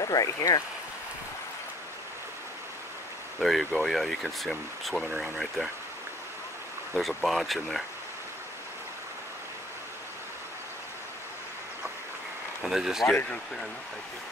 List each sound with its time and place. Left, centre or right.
0.0 s speech: left
3.4 s speech: centre
7.0 s speech: centre
12.6 s speech: centre